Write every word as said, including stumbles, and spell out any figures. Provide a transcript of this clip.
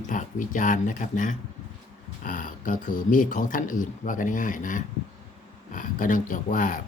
พากษ์วิจารณ์นะครับนะ อ่าก็คือมีดของท่านอื่นว่ากันง่ายๆนะ อ่าก็เนื่องจากว่า